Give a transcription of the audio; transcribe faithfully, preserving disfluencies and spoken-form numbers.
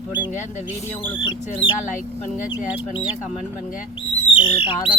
போடுங்க. இந்த வீடியோ உங்களுக்கு பிடிச்சிருந்தா லைக் பண்ணுங்கள், ஷேர் பண்ணுங்கள், கமெண்ட் பண்ணுங்கள். எங்களுக்கு ஆதரவு.